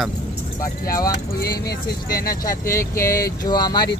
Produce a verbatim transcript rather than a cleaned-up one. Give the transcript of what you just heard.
बाकी आवाम को यही मैसेज देना चाहते हैं कि जो हमारी।